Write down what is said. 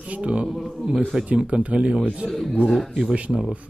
Что мы хотим контролировать гуру и вайшнавов.